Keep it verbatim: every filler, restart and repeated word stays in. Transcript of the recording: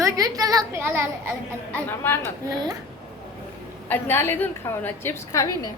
ના માનો. આજ ના લીધું ને ખાવાનું, ચિપ્સ ખાવી ને.